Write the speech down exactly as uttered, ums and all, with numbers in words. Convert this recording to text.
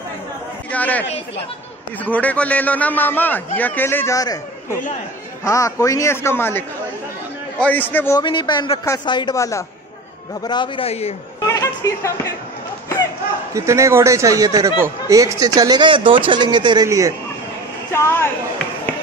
जा रहा है, इस घोड़े को ले लो ना मामा, ये अकेले जा रहा है। हाँ कोई नहीं है इसका मालिक। और इसने वो भी नहीं पहन रखा साइड वाला, घबरा भी रहा है ये। कितने घोड़े चाहिए तेरे को? एक से चलेगा या दो चलेंगे तेरे लिए? चार।